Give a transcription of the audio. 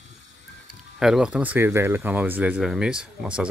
Hər vaxtınız xeyir dəyərli kanal izləyicilərimiz. Masazır.